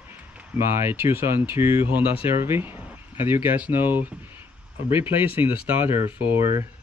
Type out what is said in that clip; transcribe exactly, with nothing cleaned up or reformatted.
My two thousand two Honda C R V. As you guys know, replacing the starter for